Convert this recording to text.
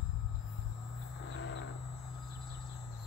(no speech)